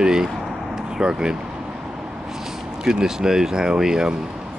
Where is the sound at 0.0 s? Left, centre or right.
Centre.